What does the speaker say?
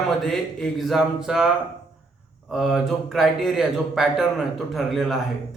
मध्ये एक्झामचा जो क्रायटेरिया, जो पॅटर्न आहे, तो ठरलेला आहे.